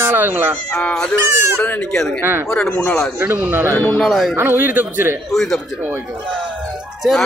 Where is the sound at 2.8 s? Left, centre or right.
Centre.